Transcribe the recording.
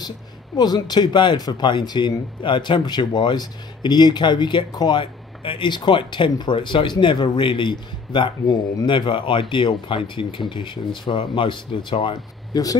It wasn't too bad for painting, temperature-wise. In the UK we get it's quite temperate, so it's never really that warm, never ideal painting conditions for most of the time. You'll see.